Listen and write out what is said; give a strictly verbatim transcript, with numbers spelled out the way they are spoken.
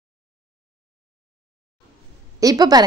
இப்போ பாருங்க.